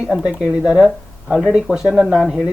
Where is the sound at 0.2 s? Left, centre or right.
Centre.